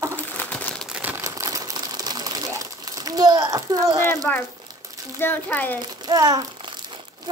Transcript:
I'm gonna barf. Don't try this.